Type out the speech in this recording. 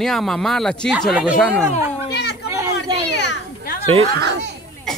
A mamar la chicha, los gusanos. Sí.